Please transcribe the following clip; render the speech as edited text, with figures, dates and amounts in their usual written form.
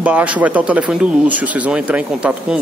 Embaixo vai estar o telefone do Lúcio, vocês vão entrar em contato com o